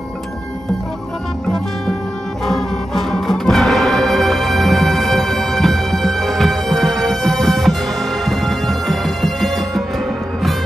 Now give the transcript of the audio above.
(no speech)